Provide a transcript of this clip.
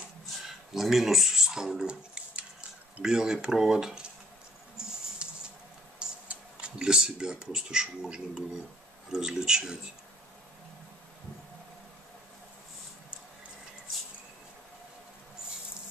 На минус ставлю белый провод для себя, просто чтобы можно было различать.